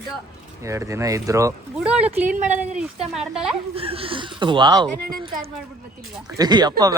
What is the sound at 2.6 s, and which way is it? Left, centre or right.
Speech, centre.